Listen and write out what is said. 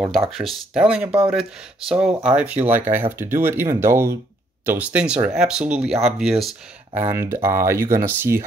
Or doctors telling about it. So I feel like I have to do it, even though those things are absolutely obvious, and you're gonna see.